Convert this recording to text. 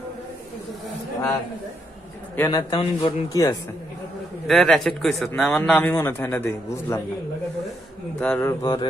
আর এখানে তেমন ইম্পর্টেন্ট কি আছে? এটা র্যাচেট কইছত না, আমার নামই মনে থাকে না দেখি, বুঝলাম না। তারপরে।